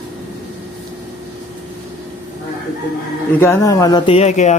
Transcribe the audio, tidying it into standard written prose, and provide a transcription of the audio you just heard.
Iga na, malatiya, kaya.